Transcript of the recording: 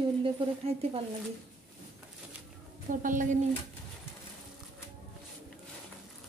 হলে পরে খাইতে ভাল লাগে, তোর ভাল লাগে নি?